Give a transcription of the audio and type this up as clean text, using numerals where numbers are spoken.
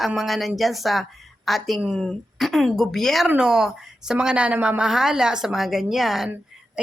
Ang mga nandyan sa ating gobyerno, sa mga nanamamahala, sa mga ganyan.